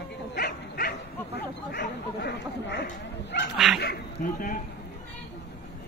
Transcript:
Ay. Falta.